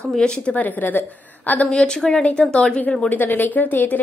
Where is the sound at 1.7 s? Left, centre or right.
Centre.